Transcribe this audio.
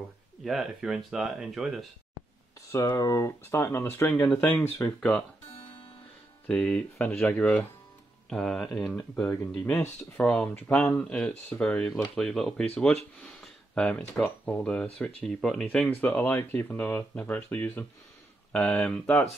Yeah, if you're into that, enjoy this. So starting on the string end of things, we've got the Fender Jaguar in Burgundy Mist from Japan. It's a very lovely little piece of wood. It's got all the switchy buttony things that I like, even though I've never actually used them. That's